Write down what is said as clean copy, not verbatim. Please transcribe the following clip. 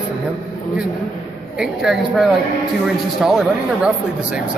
From him. Angry Dragon's probably like 2 inches taller, but I mean, they're roughly the same size.